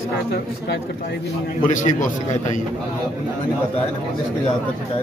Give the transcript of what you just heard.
शिकायत करता आई भी नहीं आई। पुलिस की बहुत शिकायत आई है। मैंने बताया ना, पुलिस की ज़्यादातर शिकायत।